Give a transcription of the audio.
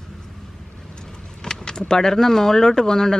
പടർന്ന് മുകളിലോട്ട് പോകുന്നതുകൊണ്ട്.